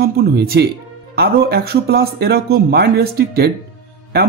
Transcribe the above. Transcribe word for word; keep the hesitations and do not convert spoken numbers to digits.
সম্পূর্ণ হয়েছে। আরও একশো প্লাস এরকম মাইন্ড রেস্ট্রিক্টেড।